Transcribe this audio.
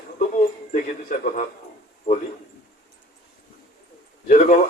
তবু দেখি দু চার কথা বলি। যেরকম।